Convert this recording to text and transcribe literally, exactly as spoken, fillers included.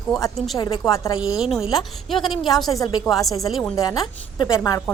ಹತ್ತು ನಿಮಿಷ ಇಡಬೇಕು, ಆ ಥರ ಏನೂ ಇಲ್ಲ. ಇವಾಗ ನಿಮ್ಗೆ ಯಾವ ಸೈಜಲ್ಲಿ ಬೇಕು ಆ ಸೈಜಲ್ಲಿ ಉಂಡೆಯನ್ನು ಪ್ರಿಪೇರ್ ಮಾಡ್ಕೊಂಡು.